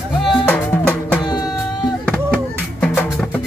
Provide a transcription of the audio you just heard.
(no speech)